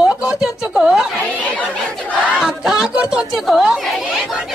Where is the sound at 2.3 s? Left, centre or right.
Centre.